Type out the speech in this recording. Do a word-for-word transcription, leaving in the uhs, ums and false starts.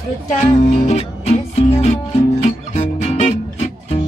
Disfrutando ese amor.